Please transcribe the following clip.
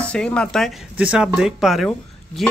Same आता है, जिसे आप देख पा रहे हो। ये।